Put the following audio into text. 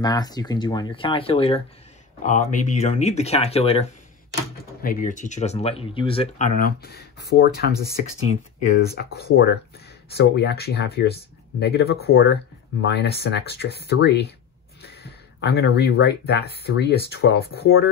Math you can do on your calculator. Maybe you don't need the calculator. Maybe your teacher doesn't let you use it. I don't know. 4 times a 16th is a quarter. So what we actually have here is negative a quarter minus an extra 3. I'm going to rewrite that 3 as 12 quarters.